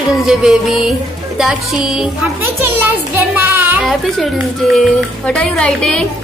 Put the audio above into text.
Children's Day, baby. Hitakshi. Happy Children's Day, ma'am. Happy Children's Day. What are you writing?